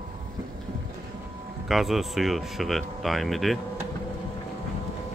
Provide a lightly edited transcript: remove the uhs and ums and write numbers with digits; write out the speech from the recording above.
Qazı, suyu, işığı daimidir.